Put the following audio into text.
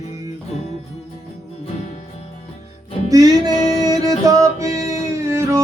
কভু। দিনের তাপে।